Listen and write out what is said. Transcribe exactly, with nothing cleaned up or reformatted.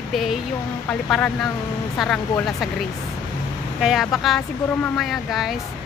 Day yung paliparan ng Saranggola sa Greece. Kaya baka siguro mamaya, guys,